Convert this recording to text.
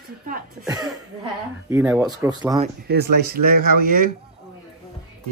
About to sit there. You know what Scruff's like. Here's Lacey Lou, how are you?